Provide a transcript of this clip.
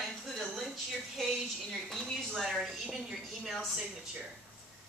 Include a link to your page in your e-newsletter and even your email signature.